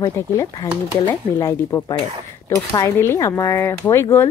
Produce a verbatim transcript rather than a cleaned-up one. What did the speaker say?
হৈ থাকিলে ভাঙি পেলাই মিলাই দিব পাৰে। তো ফাইনেলি আমাৰ হৈ গ'ল।